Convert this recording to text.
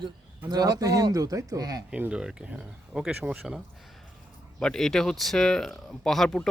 মানে আপনি হিন্দু, তাই তো? হ্যাঁ। হিন্দু আর কি, হ্যাঁ, ওকে, সমস্যা না। বাট এটা হচ্ছে পাহাড়পুরটা।